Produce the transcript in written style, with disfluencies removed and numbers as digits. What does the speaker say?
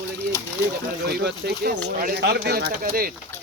বলে দিয়েছে যে আপনার রবিবার থেকে 3,500 টাকা রেট।